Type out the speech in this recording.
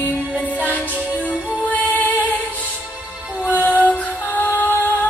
That you wish will come.